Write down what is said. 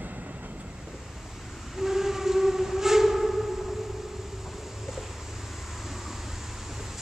(no speech)